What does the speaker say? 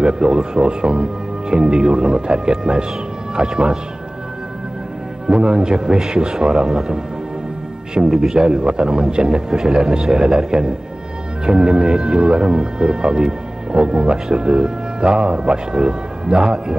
Sebeple olursa olsun kendi yurdunu terk etmez, kaçmaz. Bunu ancak 5 yıl sonra anladım. Şimdi güzel vatanımın cennet köşelerini seyrederken kendimi yılların hırpalayıp olgunlaştırdığı daha ağırbaşlı, daha